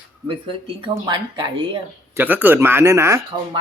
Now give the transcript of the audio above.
ไม่เคยกินข้าวมันไก่อะ จะก็เกิดมาเนี่ยนะ ข้าว